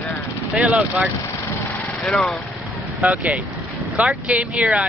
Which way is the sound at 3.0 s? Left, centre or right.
Centre.